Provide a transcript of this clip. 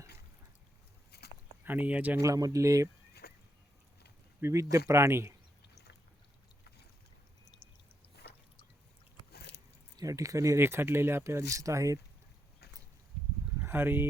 आणि या जंगलामधले विविध प्राणी या ठिकाणी रेखाटलेले आपल्याला दिसत आहेत. हरिण.